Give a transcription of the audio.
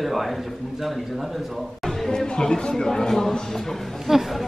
아예 이제 공장을 이전하면서.